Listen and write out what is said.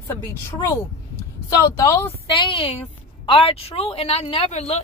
To be true. So those sayings are true, and I never looked.